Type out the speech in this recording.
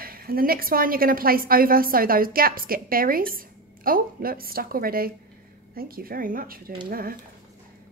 And the next one you're going to place over so those gaps get berries. Oh, look, it's stuck already. Thank you very much for doing that.